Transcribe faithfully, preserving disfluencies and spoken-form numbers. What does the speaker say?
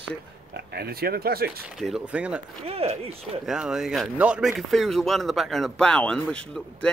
It. N T N Classics. Dear little thing, isn't it? Yeah, it is. Yeah. Yeah, there you go. Not to be confused with one in the background of Bowen, which looked.